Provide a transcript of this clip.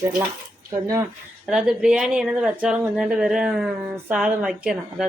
கொஞ்சம் அதாவது பிரியாணி என்னது வச்சாலும் கொஞ்சோண்டு வெறும் சாதம் வைக்கணும். அதாவது.